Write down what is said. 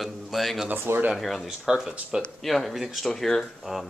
Been laying on the floor down here on these carpets, but yeah, everything's still here.